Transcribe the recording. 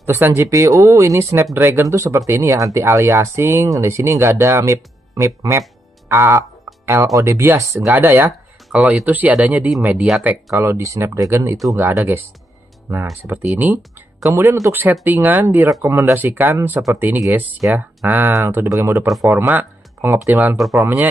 Terus dan GPU ini Snapdragon tuh seperti ini ya, anti aliasing. Di sini nggak ada map ALOD bias, nggak ada ya. Kalau itu sih adanya di MediaTek. Kalau di Snapdragon itu nggak ada guys. Nah, seperti ini. Kemudian untuk settingan direkomendasikan seperti ini guys ya. Nah, untuk di bagian mode performa, pengoptimalan performanya.